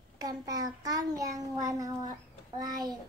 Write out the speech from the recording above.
Tempelkan yang warna lain.